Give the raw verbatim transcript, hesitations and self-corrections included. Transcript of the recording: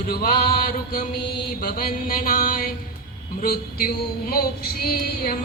उर्वारुकमिव बन्धनाय मृत्युमोक्षीय.